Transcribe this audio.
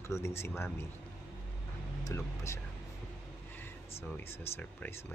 Including si Mami. Tulog pa siya. So, isa-surprise.